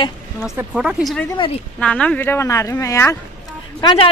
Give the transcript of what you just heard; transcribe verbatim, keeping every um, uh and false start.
नमस्ते। फोटो खींच रही थी मेरी। नाना वीडियो बना रही मैं यार। कहाँ जा?